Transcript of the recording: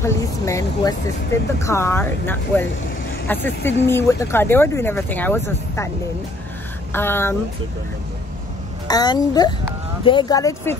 Policemen who assisted the car, not well, assisted me with the car. They were doing everything. I was just standing. And they got it fixed.